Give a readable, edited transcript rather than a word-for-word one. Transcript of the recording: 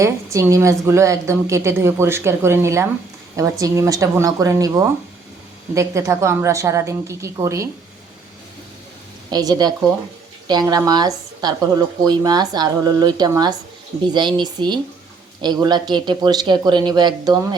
চিংড়ি মাছগুলো একদম কেটে ধুয়ে পরিষ্কার করে নিলাম। এবার চিংড়ি মাছটা ভুনা করে নিব। দেখতে থাকো আমরা সারাদিন কি কি করি। এই যে দেখো ট্যাংরা মাছ, তারপর হলো কই মাছ, আর হলো লইটা মাছ ভিজাই নিছি। এগুলা কেটে পরিষ্কার করে নিব একদম।